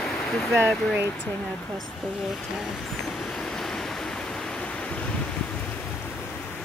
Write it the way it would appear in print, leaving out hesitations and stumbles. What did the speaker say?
Reverberating across the waters.